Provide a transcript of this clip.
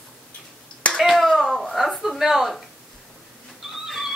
Ew, that's the milk.